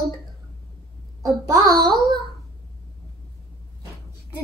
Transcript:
A ball.